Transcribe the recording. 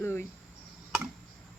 เลย